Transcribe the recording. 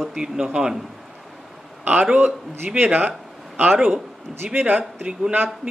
অবতীর্ণ হন। আরও জীবেরা ত্রিগুণাত্মিকা।